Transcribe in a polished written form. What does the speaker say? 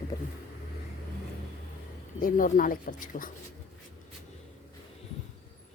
இது இன்னொரு நாளைக்கு பறிச்சுக்கலாம்.